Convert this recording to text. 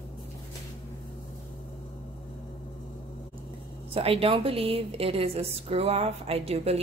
So I don't believe it is a screw off. I do believe